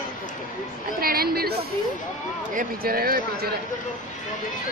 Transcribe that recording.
Thread and beads. ये पीछे रहे, पीछे रहे।